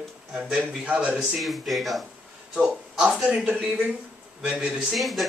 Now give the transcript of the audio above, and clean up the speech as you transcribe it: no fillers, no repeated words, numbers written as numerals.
And then we have a received data. So after interleaving, when we receive the